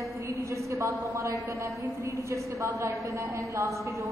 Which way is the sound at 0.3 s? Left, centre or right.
Right.